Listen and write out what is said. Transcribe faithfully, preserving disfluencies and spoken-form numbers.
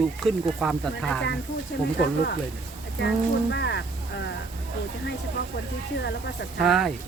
ขึ้นกับความศรัทธา เหมือนอาจารย์พูดใช่ไหม ผมขนลุกเลยเนี่ย อาจารย์พูดว่าเอ่อปู่จะให้เฉพาะคนที่เชื่อแล้วก็ศรัทธา ใช่